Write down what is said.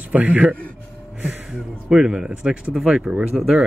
Spider. Wait a minute, it's next to the Viper. Where's the... There.